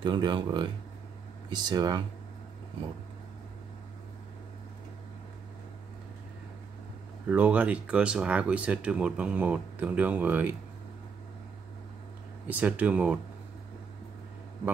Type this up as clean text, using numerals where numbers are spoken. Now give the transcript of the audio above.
Tương đương với x bằng 1. Logarit cơ số 2 của x trừ 1 bằng 1 tương đương với x trừ 1 bằng.